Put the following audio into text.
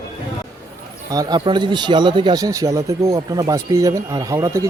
আর আপনারা যদি শিয়ালদা থেকে আসেন, শিয়ালদা থেকেও আপনারা বাস পেয়ে যাবেন। আর হাওড়া থেকে